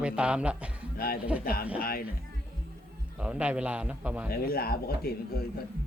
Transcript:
ไปตามละ ได้ต้องไปตามท้ายเนี่ย อ๋อมันได้เวลาเนอะประมาณ แต่เวลาปกติมันเคยก็